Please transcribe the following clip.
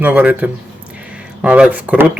Варити. А так вкруту.